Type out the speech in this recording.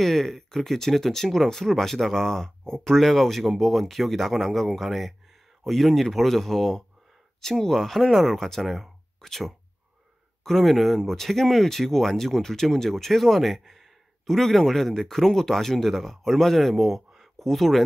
그렇게 지냈던 친구랑 술을 마시다가 블랙아웃이건 뭐건 기억이 나건 안 가건 간에 이런 일이 벌어져서 친구가 하늘나라로 갔잖아요. 그쵸? 그러면은 뭐 책임을 지고 안 지고는 둘째 문제고 최소한의 노력이란 걸 해야 되는데 그런 것도 아쉬운 데다가 얼마 전에 뭐 고소를